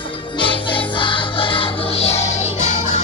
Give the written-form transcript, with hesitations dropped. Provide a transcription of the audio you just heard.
Nek se svako raduje.